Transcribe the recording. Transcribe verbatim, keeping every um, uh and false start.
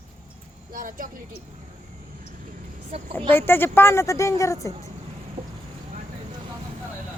जरा चॉकलेटी. बाई, त्याचे पानं तर डेंजरच आहेत.